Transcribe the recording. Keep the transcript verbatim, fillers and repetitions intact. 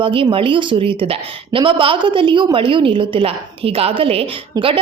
ಮಳೆಯೂ ಸುರಿಯುತ್ತಿದೆ. ನಮ್ಮ ಭಾಗದಲ್ಲಿಯೂ ಮಳೆಯೂ ನಿಲ್ಲುತ್ತಿಲ್ಲ. ಈಗಾಗಲೇ ಗಡ್ಡ.